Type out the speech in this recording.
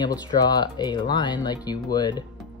Able to draw a line like you would